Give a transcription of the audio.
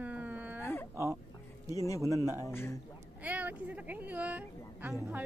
Oh, ini kunan na ai. Kisa tak ini wa. Ang.